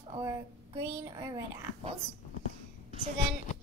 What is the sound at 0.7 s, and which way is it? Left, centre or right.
Speech, centre.